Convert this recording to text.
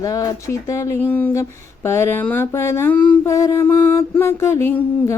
పరమపదం పరమాత్మకలింగం.